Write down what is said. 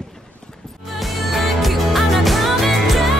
Like you, I'm not coming down.